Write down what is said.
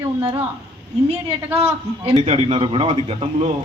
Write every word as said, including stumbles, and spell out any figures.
ఉన్నారో ఇమ్మీడియట్ గా అయితే అడిగినారో మేడం, అది గతంలో.